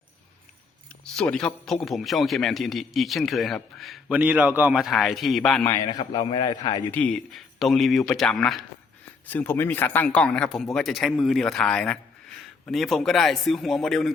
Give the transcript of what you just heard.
สวัสดีครับพบกับผมช่องเคแมนทีนทีอีกเช่นเคยครับ วันนี้เราก็มาถ่ายที่บ้านใหม่นะครับ เราไม่ได้ถ่ายอยู่ที่ตรงรีวิวประจำนะ ซึ่งผมไม่มีขาตั้งกล้องนะครับ ผมก็จะใช้มือนี่ละถ่ายนะ วันนี้ผมก็ได้ซื้อหัวโมเดลหนึ่ง